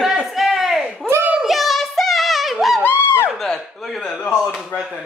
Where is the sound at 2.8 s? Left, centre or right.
Left.